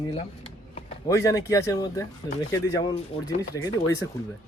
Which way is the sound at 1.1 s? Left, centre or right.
Centre.